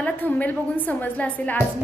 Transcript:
मला थंबनेल बघून समजलं असेल आज मी.